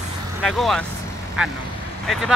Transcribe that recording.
Lagoas anum. Et